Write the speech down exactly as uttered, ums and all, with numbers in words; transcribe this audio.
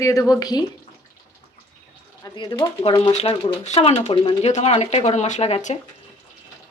দিয়ে দেবো ঘি আর দিয়ে দেবো গরম মশলার গুঁড়ো, সামান্য পরিমাণ, যেহেতু আমার অনেকটাই গরম মশলা গেছে।